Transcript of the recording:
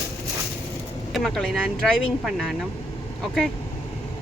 மக்களை, நான் driving பண்ணானும். Okay.